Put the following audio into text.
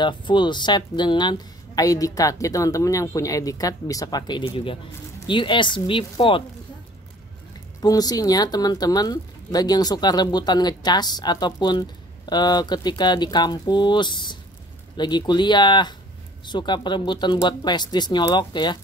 Full set dengan ID card. Jadi teman-teman yang punya ID card bisa pakai ini juga. USB port. Fungsinya teman-teman bagi yang suka rebutan ngecas ataupun ketika di kampus lagi kuliah suka perebutan buat flashdisk nyolok ya.